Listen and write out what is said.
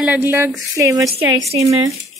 अलग अलग फ्लेवर्स की आइसक्रीम है।